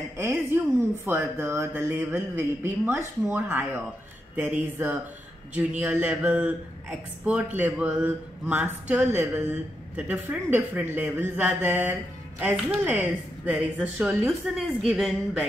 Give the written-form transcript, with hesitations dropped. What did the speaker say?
And as you move further, the level will be much more higher. There is a junior level, expert level, master level. The different, different levels are there, as well as there is a solution is given by.